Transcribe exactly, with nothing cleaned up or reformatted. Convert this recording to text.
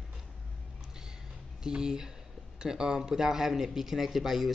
the um, without having it be connected by U S.